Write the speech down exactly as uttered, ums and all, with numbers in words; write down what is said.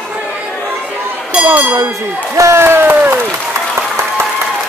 Come on, Rosie. Yay!